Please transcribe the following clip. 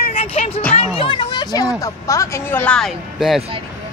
And I came to life. You in a wheelchair. What the fuck? And you're alive. That's.